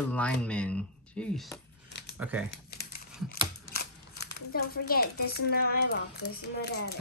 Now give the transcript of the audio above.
Lineman. Jeez. Okay. Don't forget, this is not my box. This is my daddy.